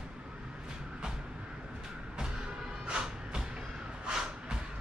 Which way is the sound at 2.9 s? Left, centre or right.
Right.